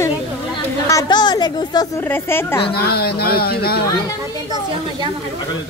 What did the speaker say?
A todos les gustó su receta. De nada, de nada, de nada. La tentación nos llama.